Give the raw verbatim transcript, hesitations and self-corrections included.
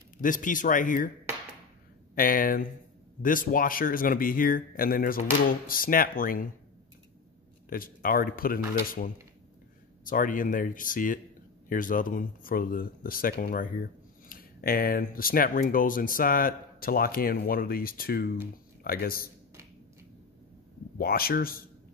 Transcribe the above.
This piece right here, and this washer is gonna be here, and then there's a little snap ring that I already put into this one. It's already in there, you can see it. Here's the other one for the, the second one right here. And the snap ring goes inside to lock in one of these two, I guess, washers.